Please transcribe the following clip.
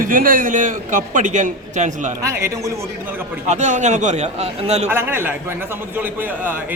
സിജുവിന്റെ ഇതില് കപ്പടിക്കാൻ ചാൻസ് ഉള്ള ആരാണ്? ഏറ്റവും കൂടുതൽ വോട്ട് കിട്ടുന്ന കപ്പടിക്കും. അത് ഞങ്ങൾക്കും അറിയാം. എന്നാലും അല്ല, അങ്ങനെയല്ല. ഇപ്പൊ എന്നെ സംബന്ധിച്ചോളം ഇപ്പൊ.